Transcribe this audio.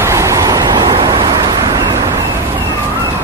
(no speech)